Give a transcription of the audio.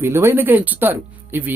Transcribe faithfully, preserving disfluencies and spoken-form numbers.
విలువైనగా ఎంచుతారు. ఇవి.